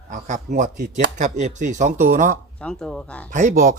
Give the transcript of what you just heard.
เอาครับ งวดที่ 7 ครับ FC สองตัวเนาะ สองตัวค่ะ ไผบอก